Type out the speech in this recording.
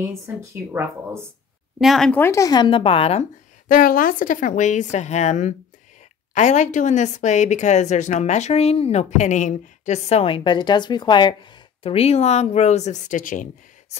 Some cute ruffles. Now I'm going to hem the bottom. There are lots of different ways to hem. I like doing this way because there's no measuring, no pinning, just sewing, but it does require 3 long rows of stitching.